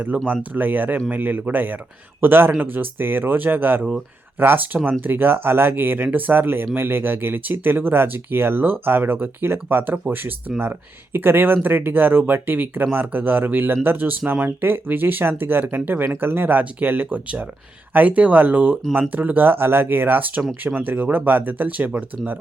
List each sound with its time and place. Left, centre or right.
0.1 s speech: right
0.5 s speech: right
16.0 s speech: right